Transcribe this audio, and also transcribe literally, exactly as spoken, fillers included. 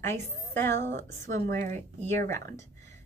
I sell swimwear year-round.